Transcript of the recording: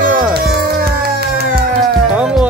Vamos.